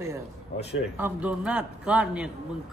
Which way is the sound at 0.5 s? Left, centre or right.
Left.